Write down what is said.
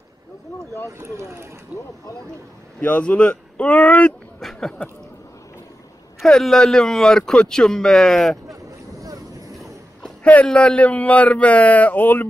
Yazılı mı? Yazılı be. Yok, palamut. Yazılı. Üt! Helalim var koçum be. Helalim var be. Oğlum.